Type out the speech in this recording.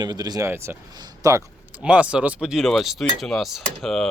Відрізняється. Так, маса розподілювач стоїть у нас.